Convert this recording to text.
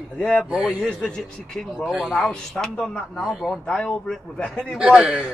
Yeah, bro, he is the Gypsy King, bro, and I'll stand on that now, bro, and die over it with anyone.